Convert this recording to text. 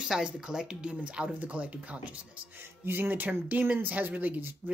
Exorcise the collective demons out of the collective consciousness. Using the term demons has religious